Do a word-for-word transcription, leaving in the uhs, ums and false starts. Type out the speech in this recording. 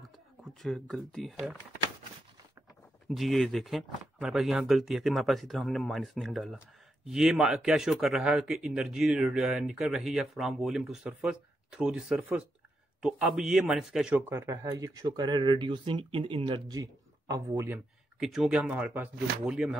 कुछ गलती है जी, ये देखें हमारे पास यहाँ गलती है कि हमारे पास इतना हमने माइनस नहीं डाला। ये क्या शो कर रहा है कि एनर्जी निकल रही है from volume to surface through the surface. तो अब ये माइनस क्या शो कर रहा है, ये शो कर रहा है reducing in energy of volume, कि चूंकि हम हमारे पास जो वॉल्यूम है।